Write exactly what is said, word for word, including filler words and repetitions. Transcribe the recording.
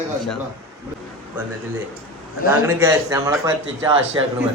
വന്നിട്ടില്ലേ? അതങ്ങനെ ഗ്യാസ് നമ്മളെ പറ്റിച്ച ആശയാക്കണം.